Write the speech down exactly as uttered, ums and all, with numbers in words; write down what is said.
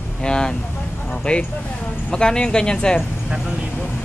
Yan. Okay. Magkano yung ganyan, sir? tatlong libo.